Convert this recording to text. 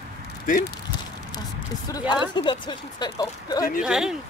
Den? Was, bist du das alles in der Zwischenzeit aufgehört? Den hier? Nein.